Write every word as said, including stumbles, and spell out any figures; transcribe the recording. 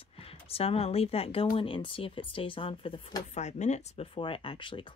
So I'm gonna leave that going and see if it stays on for the full five minutes before I actually close.